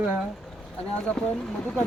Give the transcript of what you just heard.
आणि आज आपण मधुका.